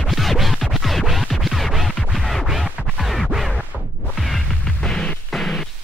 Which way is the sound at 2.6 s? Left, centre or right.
Centre.